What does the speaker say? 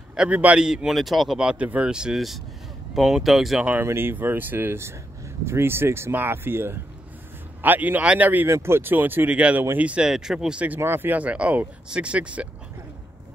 Everybody want to talk about the versus Bone Thugs-n-Harmony versus 3 6 Mafia. I never even put two and two together. When he said 666 Mafia, I was like, oh, 666.